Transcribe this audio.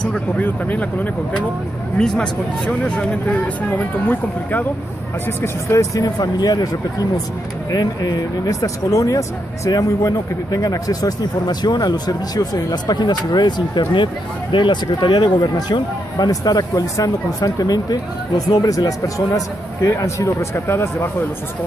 Un recorrido también en la colonia Cuauhtémoc, mismas condiciones, realmente es un momento muy complicado, así es que si ustedes tienen familiares, repetimos, en estas colonias, sería muy bueno que tengan acceso a esta información, a los servicios en las páginas y redes de internet de la Secretaría de Gobernación. Van a estar actualizando constantemente los nombres de las personas que han sido rescatadas debajo de los escombros.